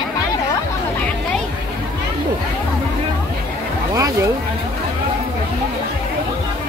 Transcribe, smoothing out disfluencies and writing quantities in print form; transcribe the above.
Quá dữ.